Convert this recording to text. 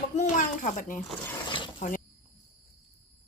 บักม่วงค่ะบัดนี้ เขาเนี่ย